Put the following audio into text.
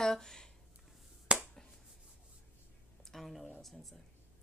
I don't know what I was gonna say.